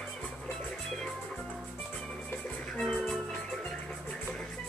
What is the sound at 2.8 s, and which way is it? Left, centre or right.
Music, centre.